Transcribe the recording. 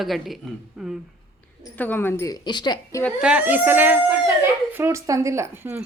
ಗಡ್ಡಿ ತೊಗೊಂಬಂದೀವಿ ಇಷ್ಟೇ. ಇವತ್ತ ಈ ಸಲ ಫ್ರೂಟ್ಸ್ ತಂದಿಲ್ಲ.